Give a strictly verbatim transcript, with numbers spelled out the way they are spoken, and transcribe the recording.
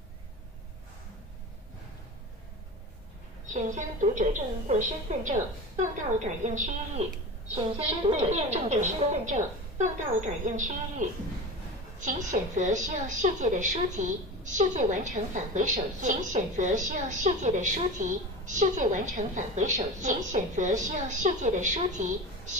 请将读者证或身份证放到感应区域。请将读者证或身份证放到感应区域。请选择需要续借的书籍，续借完成返回首页。请选择需要续借的书籍，续借完成返回首页。请选择需要续借的书籍。